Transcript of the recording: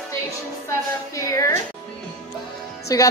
Station set up here. So we got